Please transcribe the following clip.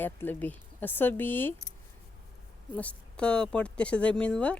यातलं बी असं बी मस्त पडते असं जमीनवर.